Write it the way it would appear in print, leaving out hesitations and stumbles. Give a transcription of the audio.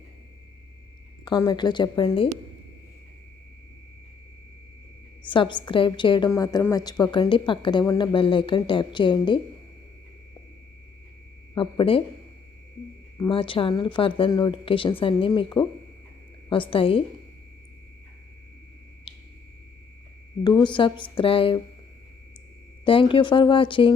కామెంట్లో చెప్పండి. సబ్స్క్రైబ్ చేయడం మాత్రం మర్చిపోకండి. పక్కనే ఉన్న bell icon tap చేయండి. అప్పుడే మా channel further notifications అన్నీ మీకు వస్తాయి. Do subscribe. Thank you for watching.